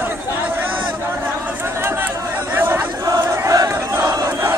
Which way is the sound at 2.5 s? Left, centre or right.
Right.